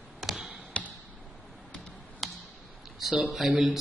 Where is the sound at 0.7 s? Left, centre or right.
Left.